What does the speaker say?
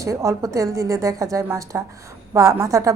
অল্প তেল দিলে দেখা যায় মাছটা বা মাথাটা।